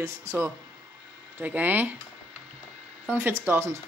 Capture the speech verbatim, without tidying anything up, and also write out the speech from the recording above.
So. Steig ein. fünfundvierzigtausend.